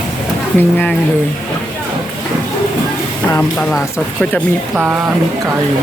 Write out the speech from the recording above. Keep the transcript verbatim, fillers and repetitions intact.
ง่ายๆเลย ตามตลาดสดก็จะมีปลา มีไก่